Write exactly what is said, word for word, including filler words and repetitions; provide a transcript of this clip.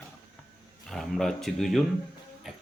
আর আমরা হচ্ছি দুজন।